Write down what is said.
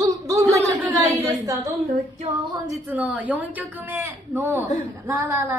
どんな曲がいいですか？今日本日の4曲目のラララ。